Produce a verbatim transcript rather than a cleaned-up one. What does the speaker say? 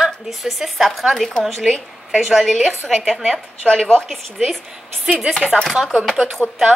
Des saucisses, ça prend à décongeler. Fait que je vais aller lire sur internet, je vais aller voir qu'est-ce qu'ils disent. Puis s'ils disent que ça prend comme pas trop de temps,